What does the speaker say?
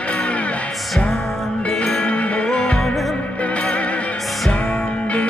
That Sunday morning, Sunday.